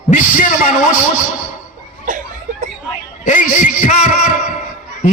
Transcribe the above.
বিশ্বের মানুষ এই শিক্ষার।